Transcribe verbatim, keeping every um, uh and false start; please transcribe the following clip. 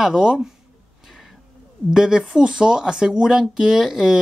Desde Fuso aseguran que eh,